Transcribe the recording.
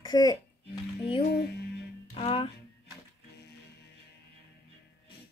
К, Ю, А.